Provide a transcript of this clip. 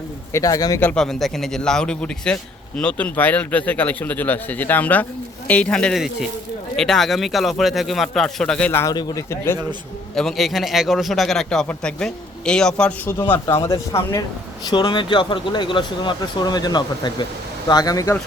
এটা আগামীকাল পাবেন। দেখেন এই যে লাহোরি বুটিক্সের নতুন ভাইরাল ড্রেসের কালেকশনটা চলে আসছে, যেটা আমরা 800-এ দিচ্ছি। এটা আগামীকাল অফারে থাকবে মাত্র 800 টাকায় লাহোরি বুটিক্সের ড্রেস। এবং এখানে 1100 টাকার একটা অফার থাকবে। এই অফার শুধুমাত্র আমাদের সামনের শোরুমের যে অফারগুলো, এগুলো শুধুমাত্র শোরুমের জন্য অফার থাকবে। তো আগামীকাল।